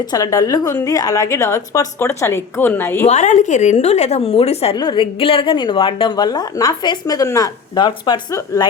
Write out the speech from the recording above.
చాలా డల్గా ఉంది. అలాగే డార్క్ స్పాట్స్ కూడా చాలా ఎక్కువ ఉన్నాయి. వారానికి 2 లేదా 3 సార్లు రెగ్యులర్గా నేను వాడడం వల్ల నా ఫేస్ మీద ఉన్న డార్క్ స్పాట్స్.